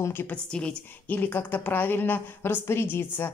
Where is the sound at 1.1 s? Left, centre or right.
Left.